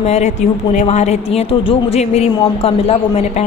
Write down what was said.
मैं रहती हूँ पुणे, वहाँ रहती हैं। तो जो मुझे मेरी मॉम का मिला वो मैंने पहन।